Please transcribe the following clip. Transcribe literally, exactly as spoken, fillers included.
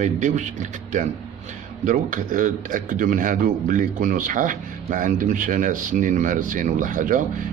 يديوش الكتان. دروك تأكدوا من هادو باللي يكونوا صحاح، ما عندهمش ناس سنين مهرسين ولا حاجة.